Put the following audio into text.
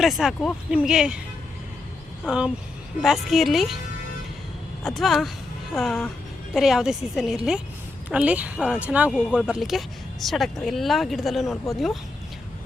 ಸಾಕು ನಿಮಗೆ. ಬ್ಯಾಸ್ಗೆ ಇರಲಿ ಅಥವಾ ಬೇರೆ ಯಾವುದೇ ಸೀಸನ್ ಇರಲಿ, ಅಲ್ಲಿ ಚೆನ್ನಾಗಿ ಹೂವುಗಳು ಬರಲಿಕ್ಕೆ ಸ್ಟಾರ್ಟ್ ಆಗ್ತವೆ. ಎಲ್ಲ ಗಿಡದಲ್ಲೂ ನೋಡ್ಬೋದು ನೀವು.